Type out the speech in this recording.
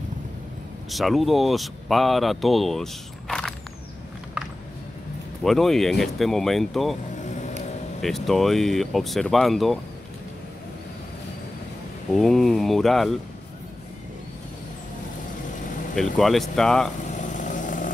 Saludos para todos. Bueno, y en este momento estoy observando un mural, el cual está